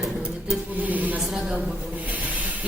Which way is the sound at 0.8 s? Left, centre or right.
Right.